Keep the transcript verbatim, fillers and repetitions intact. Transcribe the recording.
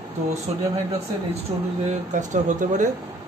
তো sodium hydroxide H two দিয়ে কাজটা হতে পারে।